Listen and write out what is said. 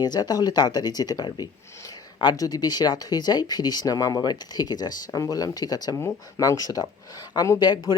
যা, তাহলে তাড়াতাড়ি যেতে পারবি। আর যদি বেশি রাত হয়ে যায় ফিরিস না, মামা বাড়িতে থেকে যাস। আমি বললাম ঠিক আছে আম্মু, মাংস দাও। আম্মু ব্যাগ ভরে।